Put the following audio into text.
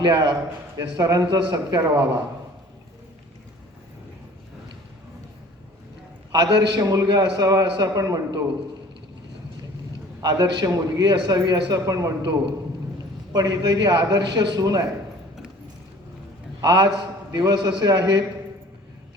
आपल्या या सरांचा सत्कार व्हावा. आदर्श मुलगा असावा असं आपण म्हणतो, आदर्श मुलगी असावी असं आपण म्हणतो, पण इथं ही आदर्श सून आहे. आज दिवस असे आहेत.